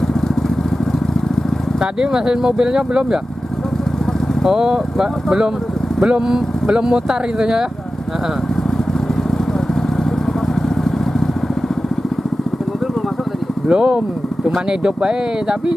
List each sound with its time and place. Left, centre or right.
2.0 s speech: centre
4.5 s speech: centre
13.7 s speech: right